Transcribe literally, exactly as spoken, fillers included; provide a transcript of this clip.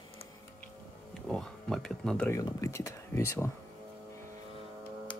О, мопед над районом летит. Весело.